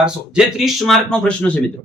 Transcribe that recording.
400, જે 30 માર્કનો પ્રશ્ન છે મિત્રો.